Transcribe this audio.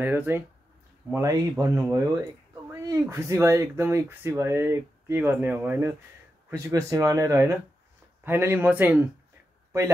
भनेर चाहिँ मलाई भन्नुभयो। एकदमै खुसी भएँ, एकदमै खुसी भएँ। के गर्ने अब होइन, खुसीको सीमा नै रहेन। फाइनली म चाहिँ पहिला।